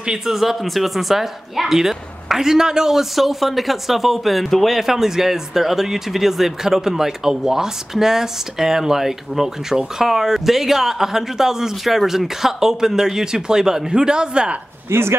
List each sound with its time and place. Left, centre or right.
0.2 s speech: centre
4.7 s speech: centre
14.9 s speech: right